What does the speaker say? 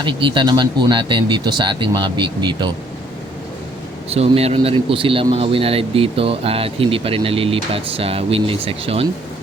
Nakikita naman po natin dito sa ating mga biik dito. So meron na rin po silang mga winalite dito at hindi pa rin nalilipat sa weanling section.